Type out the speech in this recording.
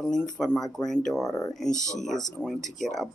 For my granddaughter, and she is going to get a